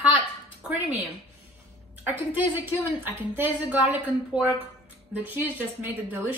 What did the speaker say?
Hot, creamy. I can taste the cumin, I can taste the garlic and pork. The cheese just made it delicious.